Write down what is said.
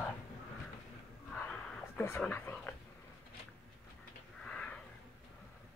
It's this one, I think.